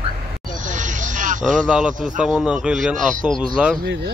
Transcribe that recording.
Mana davlatimiz tomonidan qo'yilgan avtobuslar.